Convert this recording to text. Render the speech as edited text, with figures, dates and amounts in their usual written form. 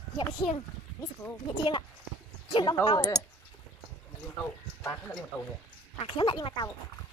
ញាក់ជាងនេះសពូញាក់ជាងជាងដល់ម៉ូតូ លាងម៉ូតូតាខ្ញុំអ្នកលាងម៉ូតូនេះ ប៉ាខ្ញុំអ្នកលាងម៉ូតូ។